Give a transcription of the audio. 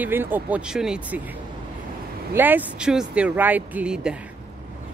Giving opportunity. Let's choose the right leader.